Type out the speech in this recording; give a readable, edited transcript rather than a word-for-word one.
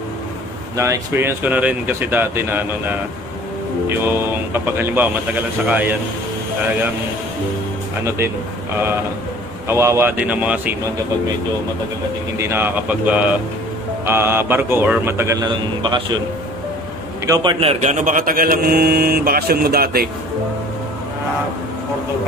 Na-experience ko na rin kasi dati na ano na yung kapag halimbawa matagal ang sakayan, talagang ano din, kawawa din ang mga seaman kapag medyo matagal na din hindi nakakapag barko or matagal na ng bakasyon. Ikaw partner, gaano ba katagal ang bakasyon mo dati? 4 to